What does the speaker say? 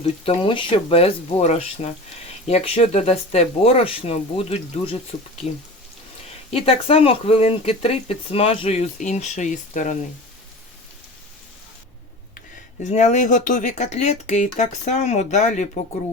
Тому що без борошна. Якщо додасте борошно, будуть дуже цупкі. І так само хвилинки 3 підсмажую з іншої сторони. Зняли готові котлетки і так само далі по кругу.